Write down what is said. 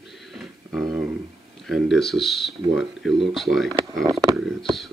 And this is what it looks like after it's